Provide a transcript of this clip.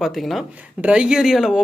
பார்த்தீங்கன்னா ட்ரை ஏரியாவில்.